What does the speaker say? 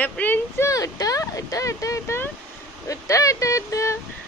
Prince, ଉଠ ଉଠ ଉଠ ଉଠ ଉଠ ଉଠ ଉଠ।